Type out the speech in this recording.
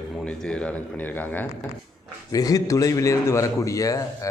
3 இது அரேஞ்ச் பண்ணியிருக்காங்க. வெகு தொலைவிலிருந்து வரக்கூடிய.